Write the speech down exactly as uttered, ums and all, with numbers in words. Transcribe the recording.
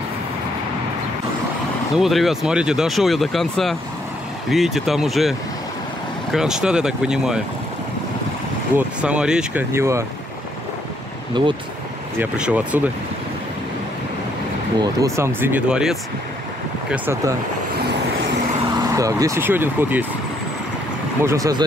Ну вот, ребят, смотрите, дошел я до конца. Видите, там уже Кронштадт, я так понимаю. Вот сама речка Нева. Ну вот, я пришел отсюда. Вот, вот сам Зимний дворец. Красота. Так, здесь еще один вход есть. Можно создать.